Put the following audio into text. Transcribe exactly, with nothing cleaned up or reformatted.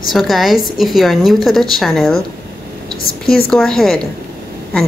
So guys, if you are new to the channel, just please go ahead and